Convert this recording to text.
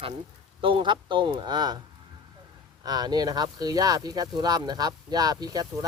หันตรงครับตรง นี่นะครับคือหญ้าพิแคทูรัมนะครับหญ้าพิแคทู